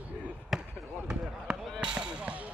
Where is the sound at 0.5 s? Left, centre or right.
Centre.